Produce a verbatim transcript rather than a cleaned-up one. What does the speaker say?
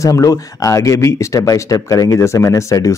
हम लोग आगे भी step by step करेंगे, जैसे मैंने सेड्यूस।